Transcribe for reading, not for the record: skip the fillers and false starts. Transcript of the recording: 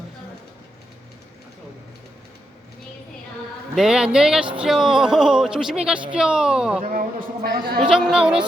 네, 안녕히 가십시오. 조심히 가십시오. 유정 누나 오늘.